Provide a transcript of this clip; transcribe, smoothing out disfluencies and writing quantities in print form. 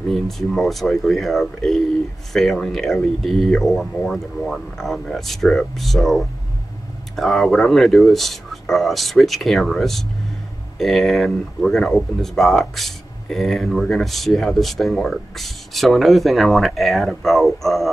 Means you most likely have a failing LED or more than one on that strip. So what I'm going to do is switch cameras, and we're going to open this box and we're going to see how this thing works. So another thing I want to add about